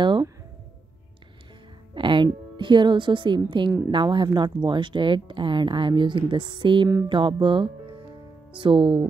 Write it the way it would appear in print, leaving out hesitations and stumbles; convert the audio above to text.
And here also same thing. Now I have not washed it and I am using the same dauber. So